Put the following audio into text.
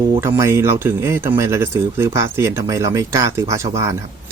ทำไมเราถึงเอ๊ะทำไมเราจะซื้อพระเซียนทำไมเราไม่กล้าซื้อพระชาวบ้านครับ